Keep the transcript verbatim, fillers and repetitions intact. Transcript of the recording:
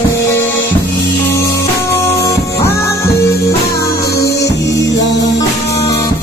Bakit mahirap?